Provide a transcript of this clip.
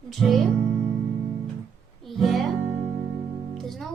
G, E, та знову.